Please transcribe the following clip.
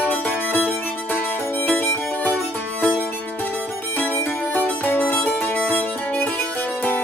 (no speech)